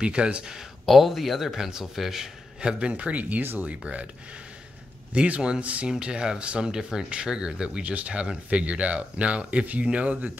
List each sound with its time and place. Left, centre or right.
0.0 s speech: centre
0.8 s speech: centre
5.1 s speech: right